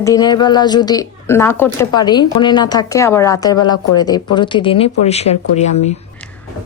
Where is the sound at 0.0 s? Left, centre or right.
Centre.